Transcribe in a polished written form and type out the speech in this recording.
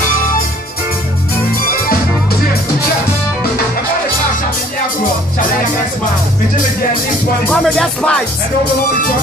Kwame Despite.